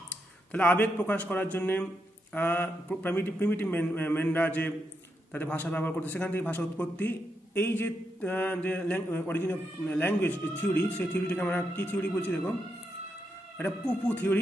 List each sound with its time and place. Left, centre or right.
0.5 s speech: left
13.6 s speech: centre